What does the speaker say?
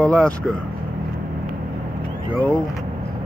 Alaska. Joe.